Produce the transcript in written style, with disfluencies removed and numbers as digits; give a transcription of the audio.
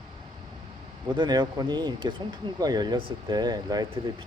모든 에어컨이 이렇게 송풍구가 열렸을 때 라이트를